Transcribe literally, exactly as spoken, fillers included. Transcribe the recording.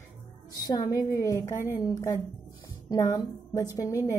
स्वामी विवेकानंद का नाम बचपन में।